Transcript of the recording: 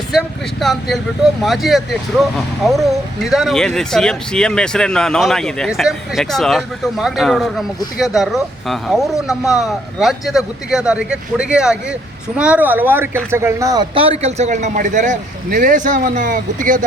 SM Krishna ಅಂತ ಹೇಳ್ಬಿಟ್ಟು ಮಾಜಿ ಅಧ್ಯಕ್ಷರು, ಅವರು ನಿಧಾನ. ಏನು CM ಹೆಸರೇ ನೋನ್ ಆಗಿದೆ. SM Krishna ಅಂತ ಹೇಳ್ಬಿಟ್ಟು ಮಾಗಡಿ ರೋಡ್ ಅವರು ನಮ್ಮ ಗುತ್ತಿಗೆದಾರರು. ಅವರು ನಮ್ಮ ರಾಜ್ಯದ ಗುತ್ತಿಗೆದಾರರಿಗೆ ಕೊಡುಗೆಯಾಗಿ ಸುಮಾರು ಹಲವಾರು ಕೆಲಸಗಳನ್ನ, ಹತ್ತಾರು ಕೆಲಸಗಳನ್ನ ಮಾಡಿದ್ದಾರೆ. ನಿವೇಶನವನ್ನು ಗುತ್ತಿಗೆದಾರ.